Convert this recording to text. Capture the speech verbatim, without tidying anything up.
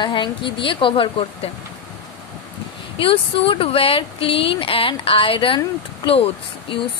Hanky দিয়ে cover করতে। You should wear clean and ironed clothes. You.